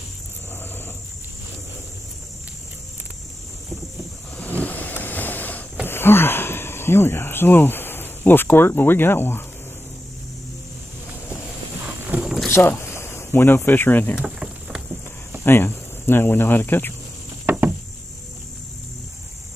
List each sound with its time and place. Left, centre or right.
4.4 s vehicle: left
5.9 s speech: left
12.1 s vehicle: right
12.4 s speech: left
14.1 s rowboat: centre
15.4 s speech: left
17.5 s a sound: right